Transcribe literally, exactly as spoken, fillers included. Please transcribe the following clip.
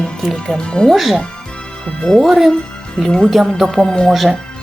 Тільки може, хворим людям допоможе.